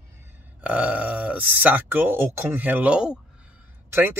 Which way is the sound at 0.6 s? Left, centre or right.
Centre.